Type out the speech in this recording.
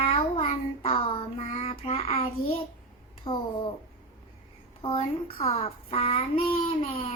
าวันต่อมาพระอาทิตย์โผล่ พ้นขอบฟ้าแม่แม